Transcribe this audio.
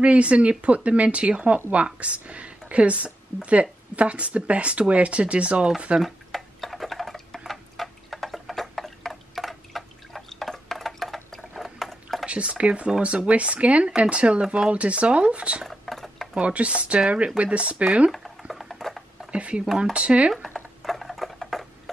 Reason you put them into your hot wax, because that's the best way to dissolve them. Just give those a whisk in until they've all dissolved, or just stir it with a spoon if you want to.